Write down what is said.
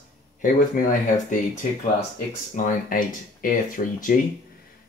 Here with me I have the Teclast X98 Air 3G.